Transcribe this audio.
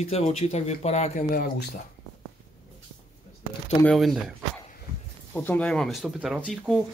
Oči, tak vypadá jak MV Agusta. Tak to mi jo vynde. Jako. Potom tady máme 125.